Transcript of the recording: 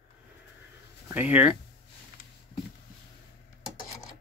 Right here.